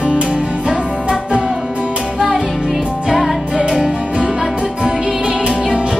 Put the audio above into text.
さっさと割り切っちゃって、うまく次に行き。